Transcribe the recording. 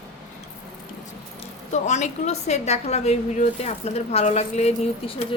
তো অনেকগুলো সেট দেখালাম এই ভিডিওতে। আপনাদের ভালো লাগলে নিউ তিশা।